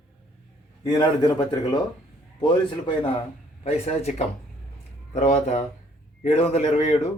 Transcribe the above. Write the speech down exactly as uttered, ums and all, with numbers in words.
ఈనాడు దినపత్రికలో పోలీసులపైన పైశాచికం. తర్వాత ఏడు వందల ఇరవై ఏడు.